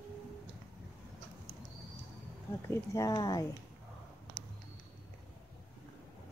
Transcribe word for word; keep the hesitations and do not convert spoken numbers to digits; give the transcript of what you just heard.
ผักขึ้นช่าย